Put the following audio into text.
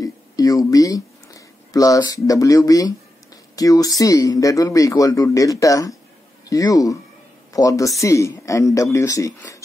UB plus WB QC, that will be equal to delta U for the C and WC.